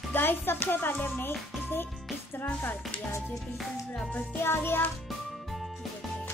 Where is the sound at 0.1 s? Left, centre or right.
Left.